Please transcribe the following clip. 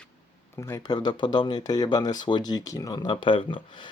Najprawdopodobniej te jebane słodziki, no na pewno.